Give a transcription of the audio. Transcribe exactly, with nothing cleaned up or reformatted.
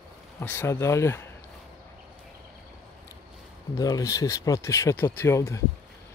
A sad dalje, da li se isplati šetati ovde?